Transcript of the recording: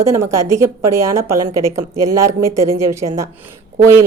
நமக்கு அதிகப்படியான பலன் கிடைக்கும். எல்லாருக்குமே தெரிஞ்ச விஷயந்தான். கோயில்.